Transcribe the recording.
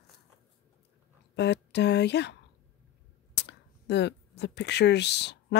But yeah, the pictures,